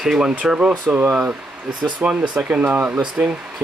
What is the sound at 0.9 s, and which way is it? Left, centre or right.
Speech, right.